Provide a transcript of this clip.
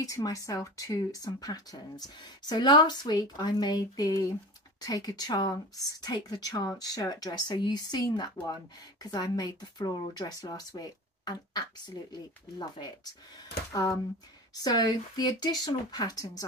Myself to some patterns. So last week I made the Take the Chance Shirtdress. So you've seen that one because I made the floral dress last week and absolutely love it. So the additional patterns